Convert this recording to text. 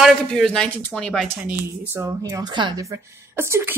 Modern computers, 1920 by 1080, so, you know, it's kind of different. Let's do.